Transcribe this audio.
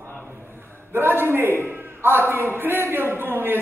Dragii mei, a te încrede în Dumnezeu.